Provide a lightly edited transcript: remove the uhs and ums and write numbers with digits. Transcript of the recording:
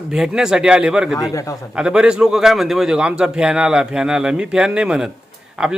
भेटण्यासाठी आले बरं का ते. भेटासाठी. आता बरेच लोक काय म्हणते माहिती का, आमचा फॅन आला, फॅन आला. मी फॅन नाही म्हणत. आपल्या.